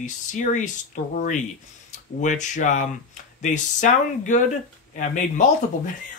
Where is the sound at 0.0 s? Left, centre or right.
Left.